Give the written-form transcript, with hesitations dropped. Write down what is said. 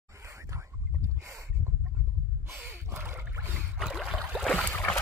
Давай, давай.